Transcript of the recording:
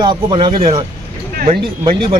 आपको बना के दे रहा है। मंडी।